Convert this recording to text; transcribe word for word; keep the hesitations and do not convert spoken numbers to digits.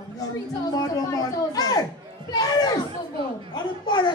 three thousand to five thousand. Hey! Play the song, boom boom. And the